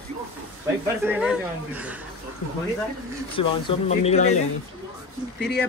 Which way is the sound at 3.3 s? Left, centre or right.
Centre.